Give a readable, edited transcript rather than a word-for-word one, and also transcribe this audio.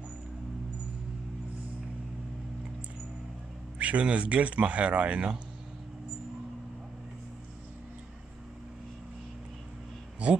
Schönes Geldmacherei, ne? Wo